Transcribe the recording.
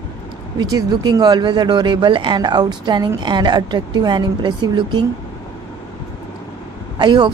which is looking always adorable and outstanding and attractive and impressive looking. I hope.